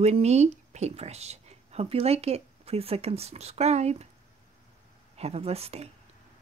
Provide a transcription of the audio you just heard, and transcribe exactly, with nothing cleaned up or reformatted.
And Me paintbrush. Hope you like it. Please like and subscribe. Have a blessed day.